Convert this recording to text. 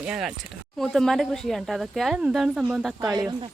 ഞാൻ കാണിച്ചിട്ടോ. മൂത്തന്മാരുടെ കൃഷിയാണ് കേട്ടോ അതൊക്കെ. അതെന്താണ് സംഭവം? തക്കാളിയോ?